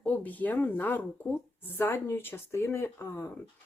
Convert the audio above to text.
Об'єм на руку з задньої частини.